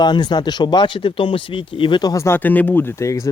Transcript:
Не знати, що бачити в тому світі, і ви того знати не будете. Як